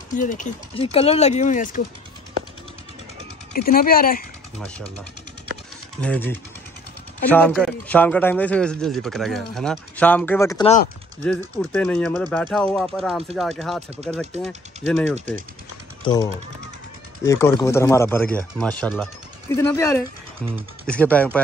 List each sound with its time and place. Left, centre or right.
0.1 s speech: left
3.6 s speech: left
4.6 s speech: centre
5.9 s speech: centre
11.7 s speech: centre
15.1 s speech: right
16.0 s speech: centre